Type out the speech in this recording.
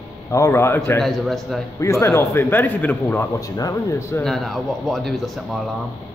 All right, okay. Sunday's a rest day. Well, you spend half of it in bed if you've been up all night watching that, wouldn't you? So. No. What I do is I set my alarm.